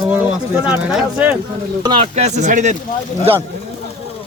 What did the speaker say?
আটকে আছে, ছেড়ে দেন। যান।